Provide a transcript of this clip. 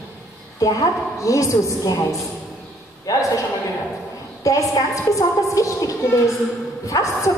Der hat Jesus geheißen. Ja, das habe ich schon mal gehört. Der ist ganz besonders wichtig gewesen, fast so.